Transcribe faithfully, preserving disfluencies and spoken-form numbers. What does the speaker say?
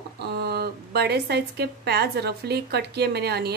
बड़े साइज़ के प्याज रफली कट किए मैंने अनियन।